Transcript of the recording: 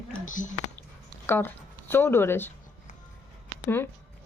કર. શું દોરે છે? હમ.